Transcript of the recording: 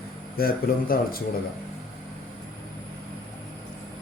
വേപ്പിലൊന്ന് താളിച്ച് കൊടുക്കാം.